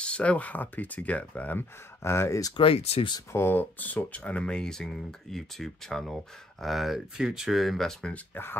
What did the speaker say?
So happy to get them. It's great to support such an amazing YouTube channel. Future Investments.